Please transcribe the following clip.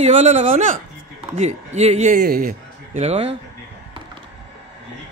ये वाला लगाओ ना, ये लगाओ यहाँ।